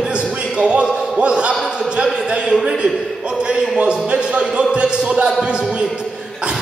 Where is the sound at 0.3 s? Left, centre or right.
Right.